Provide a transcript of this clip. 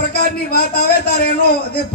પ્રકારની વાત આવે ત્યારે એનો જે.